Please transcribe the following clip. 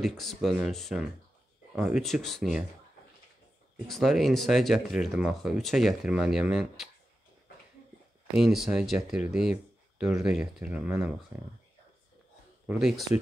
X bölünsün. 3x niyə? X-ları eyni saya gətirirdim axı. 3-ə gətirməliyəm. Mən eyni saya gətirdim, 4-ə gətirirəm. Mənə baxın. Burada x